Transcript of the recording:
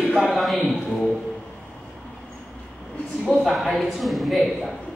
Il Parlamento si vota a elezione diretta.